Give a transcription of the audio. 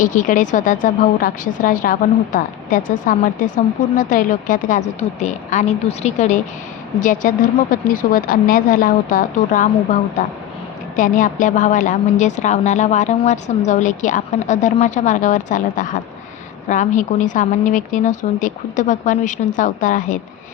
एकीकडे स्वतःचा भाऊ राक्षसराज रावण होता, त्याचं सामर्थ्य संपूर्ण त्रैलोक्यात गाजत होते आणि दुसरीकडे ज्याच्या धर्मपत्नीसोबत अन्याय झाला होता तो राम उभा होता. त्याने आपल्या भावाला म्हणजेच रावणाला वारंवार समजावले की आपण अधर्माच्या मार्गावर चालत आहात. राम हे कोणी सामान्य व्यक्ती नसून ते खुद्द भगवान विष्णूंचा अवतार आहेत.